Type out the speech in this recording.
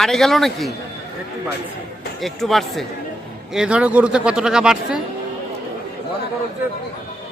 বাড়ে গেল নাকি? একটু বাড়ছে। একটু বাড়ছে। এই ধরনের গরুতে কত টাকা বাড়ছে? মনে করো যে।